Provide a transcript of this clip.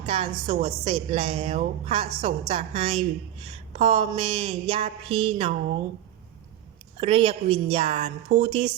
การสวดเสร็จแล้ว พระสงฆ์จะให้ พ่อแม่ญาติพี่น้อง เรียกวิญญาณผู้ที่